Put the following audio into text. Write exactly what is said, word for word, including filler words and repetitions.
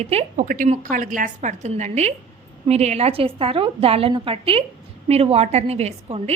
అయితే ఒకటి ముక్కాలు గ్లాస్ పడుతుందండి. మీరు ఎలా చేస్తారో దాళ్ళను బట్టి మీరు వాటర్ని వేసుకోండి.